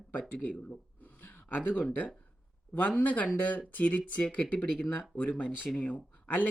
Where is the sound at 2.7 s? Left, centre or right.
Left.